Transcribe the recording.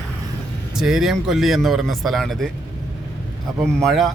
ചേരിയംകൊല്ലി എന്ന് പറയുന്ന സ്ഥലമാണിത്. അപ്പം മഴ